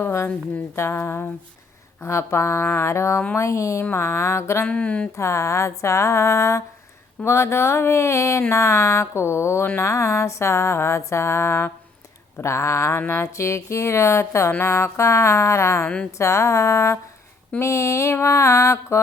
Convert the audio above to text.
भगवंता. अपार महिमा ग्रंथाचा, वदवेना कोणासाचा. प्राणाची कीर्तनकारांचा मेवा.